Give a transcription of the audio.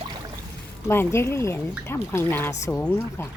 บ้านยายลี่ทำข้างหน้าสูงเนาะค่ะ